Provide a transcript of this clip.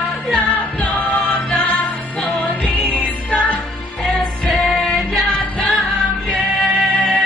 La protagonista es ella también.